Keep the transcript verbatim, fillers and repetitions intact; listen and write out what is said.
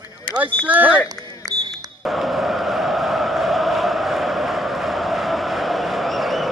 Nice save!